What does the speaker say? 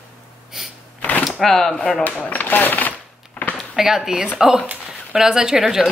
I don't know what that was, but I got these. Oh, when I was at Trader Joe's